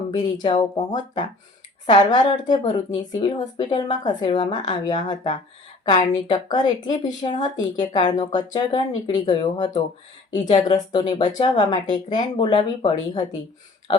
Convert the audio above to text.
ગંભીર ઈજાઓ પહોંચતા સારવાર અર્થે ભરૂચની સિવિલ હોસ્પિટલમાં ખસેડવામાં આવ્યા હતા. કારની ટક્કર એટલી ભીષણ હતી કે કારનો કચ્ચરઘાણ નીકળી ગયો હતો. ઈજાગ્રસ્તોને બચાવવા માટે ક્રેન બોલાવવી પડી હતી.